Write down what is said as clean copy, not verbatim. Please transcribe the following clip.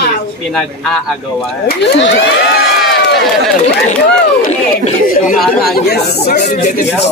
Pinag-aagawan. Yes, sir.